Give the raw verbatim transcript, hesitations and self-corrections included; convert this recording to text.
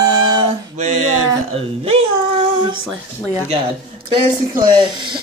With Yeah. Leah. Obviously, Leah. Again. Basically,